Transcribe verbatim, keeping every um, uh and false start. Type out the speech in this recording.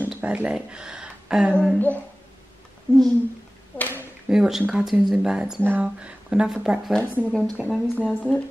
Went to bed late. Um, we were watching cartoons in bed. So now we're going out for breakfast and we're going to get Mummy's nails